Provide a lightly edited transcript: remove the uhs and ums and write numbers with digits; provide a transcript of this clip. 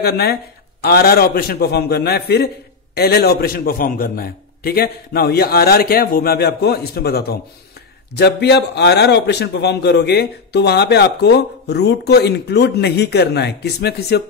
करना है, RR operation perform करना है, फिर LL operation perform करना है, ठीक है ना। ये RR क्या है वो मैं अभी आपको इसमें बताता हूं। जब भी आप RR operation perform करोगे तो वहां पे आपको रूट को इंक्लूड नहीं करना है। किसमें, किसी।